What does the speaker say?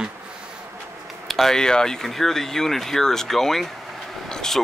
You can hear the unit here is going. So